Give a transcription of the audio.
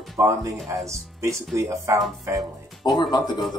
Bonding as basically a found family. Over a month ago, the